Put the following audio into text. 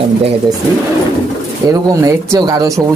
আমি দেখাইতেছি, এরকম না, এর চেয়েও গাঢ় সবুজ।